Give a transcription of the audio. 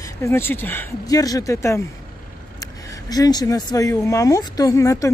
Значит, держит эта женщина свою маму на том